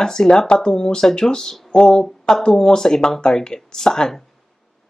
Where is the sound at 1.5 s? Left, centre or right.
Centre.